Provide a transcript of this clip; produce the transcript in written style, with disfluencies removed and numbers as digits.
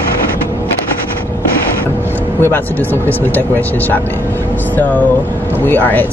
We're about to do some Christmas decoration shopping. So we are at